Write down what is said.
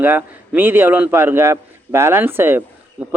மீதி எவ்வளோன்னு பாருங்கள். பேலன்ஸு.